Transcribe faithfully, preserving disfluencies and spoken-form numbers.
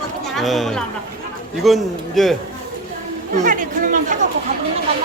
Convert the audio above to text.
예. 이건 이제 그 그놈만 해갖고 가버리는.